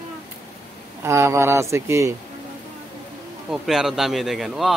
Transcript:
আবার আছে কি উপরে আরো দামি দেখেন। ও।